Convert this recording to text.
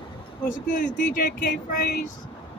What's good is DJ K Phrase.